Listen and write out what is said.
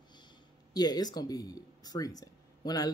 Yeah, it's going to be freezing. When I